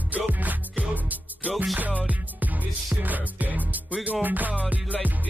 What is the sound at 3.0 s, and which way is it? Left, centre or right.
Music, right.